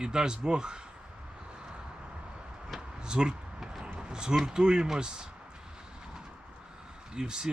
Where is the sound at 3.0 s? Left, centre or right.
Right.